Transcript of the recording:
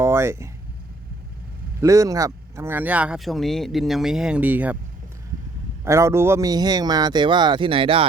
อย ลื่นครับทำงานยากครับช่วงนี้ดินยังไม่แห้งดีครับ ไอเราดูว่ามีแห้งมาแต่ว่าที่ไหนได้